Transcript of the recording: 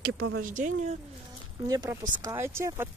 По вождению. Не пропускайте.